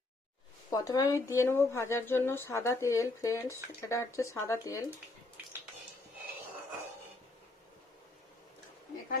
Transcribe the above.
প্রথমে আমি দিয়ে নেবো ভাজার জন্য সাদা তেল। ফ্রেন্ডস, এটা হচ্ছে সাদা তেল। এখানে।